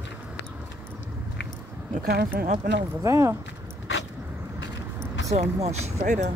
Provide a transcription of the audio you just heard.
They're coming from up and over there to a more straighter.